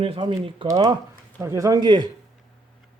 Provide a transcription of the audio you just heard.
3이니까. 자, 계산기.